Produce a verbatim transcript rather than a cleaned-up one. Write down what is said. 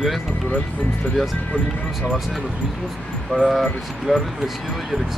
Naturales, me gustaría hacer polímeros a base de los mismos para reciclar el residuo y el